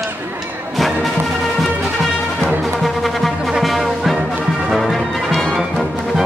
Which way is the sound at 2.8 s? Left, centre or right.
Centre.